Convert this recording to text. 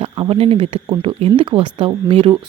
అవనిని వెతుక్కుంటూ ఎందుకు వస్తావు? మీరు?